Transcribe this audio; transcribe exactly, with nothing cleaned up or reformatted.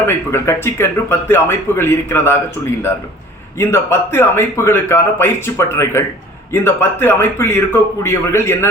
அமைப்புகள், கட்சிக்கென்று பத்து அமைப்புகள் இருக்கிறதாக சொல்கின்றார்கள். இந்த பத்து அமைப்புகளுக்கான பயிற்சி பட்டறைகள், இந்த பத்து அமைப்பில் இருக்கக்கூடியவர்கள் என்ன.